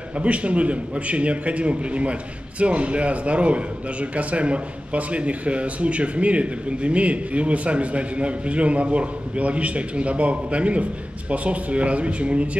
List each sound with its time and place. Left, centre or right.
0.2 s a man's voice: right